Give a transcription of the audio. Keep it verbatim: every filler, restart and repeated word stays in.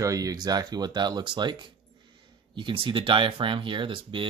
Show you exactly what that looks like. You can see the diaphragm here, this big